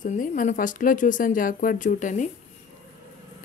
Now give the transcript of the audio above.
మనం ఫస్ట్లో చూసాం జాక్వర్డ్ జూట్ అని.